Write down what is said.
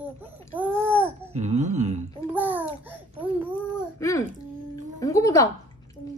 이거보다.